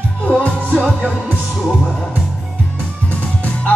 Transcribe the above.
어쩌면 좋아.